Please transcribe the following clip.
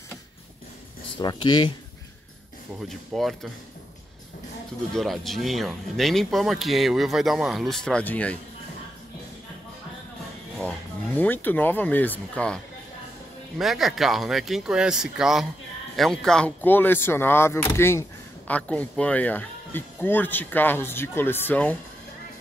Mostrar aqui. Forro de porta. Tudo douradinho, ó. E nem limpamos aqui, hein? O Will vai dar uma lustradinha aí. Ó, muito nova mesmo, carro. Mega carro, né? Quem conhece esse carro, é um carro colecionável. Quem acompanha e curte carros de coleção.